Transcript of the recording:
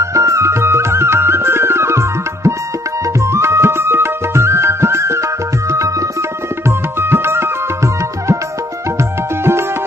(no speech)